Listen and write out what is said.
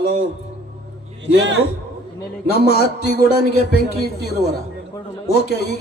Hello, ಏನು ನಮ್ಮ ಹತ್ತಿ ಗುಡನಿಗೆ ಬೆಂಕಿ ಇಟ್ಟಿರುವರ? ಓಕೆ, ಈಗ.